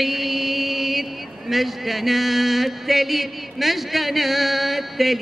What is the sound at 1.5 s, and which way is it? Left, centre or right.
Speech, centre.